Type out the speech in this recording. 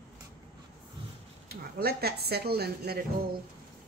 All right, we'll let that settle and let it all